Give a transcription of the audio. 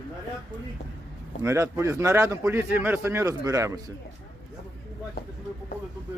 Наряд поліції. З нарядом поліції ми самі розберемося. Я би хотів бачити, що ви побули тут.